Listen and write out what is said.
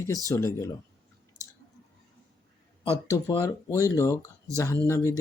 থেকে চলে গেল। অতঃপর ওই লোক জাহান্নামীদের।